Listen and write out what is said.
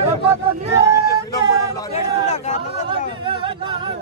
فلم بنن لگ گئی۔